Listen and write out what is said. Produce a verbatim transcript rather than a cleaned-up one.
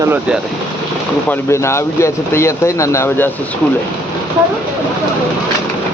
ચલો ત્યારે કૃપાલીબેન આવી ગયા છે તૈયાર થઈને અને હવે જશે સ્કૂલે.